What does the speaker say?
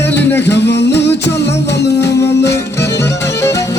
Eline havalı, çal havalı havalı.